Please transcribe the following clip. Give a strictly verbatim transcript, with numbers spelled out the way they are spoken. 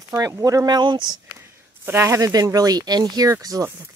Different watermelons, but I haven't been really in here because look, look.